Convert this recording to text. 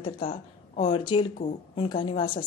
और जेल को उनका निवास।